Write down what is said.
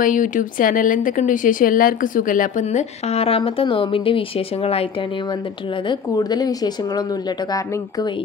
My YouTube channel. എന്തൊക്കെയുണ്ട് വിശേഷം? എല്ലാവർക്കും സുഖമല്ല? അപ്പോൾ ഇന്ന് ആറാമത്തെ നോമ്പിന്റെ വിശേഷങ്ങളായിട്ടാണ് ഞാൻ വന്നിട്ടുള്ളത്. കൂടുതൽ വിശേഷങ്ങളൊന്നുമില്ല കേട്ടോ, കാരണം എനിക്ക്